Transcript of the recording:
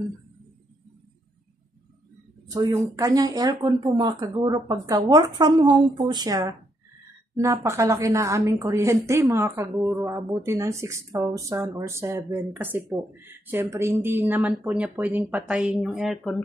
So, yung kanyang aircon po mga kaguro, pagka work from home po siya, napakalaki na aming kuryente mga kaguro. Abutin ng 6,000 or 7 kasi po, syempre hindi naman po niya pwedeng patayin yung aircon.